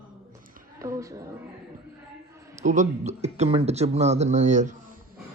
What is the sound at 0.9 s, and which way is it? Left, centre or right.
Speech, centre.